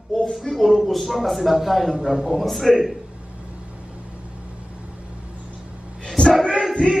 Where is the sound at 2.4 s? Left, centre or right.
Centre.